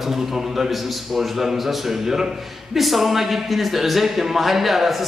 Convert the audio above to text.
Butonunda bizim sporcularımıza söylüyorum. Bir salona gittiğinizde özellikle mahalle arası